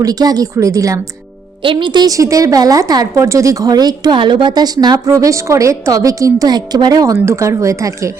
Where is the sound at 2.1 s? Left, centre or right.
Right.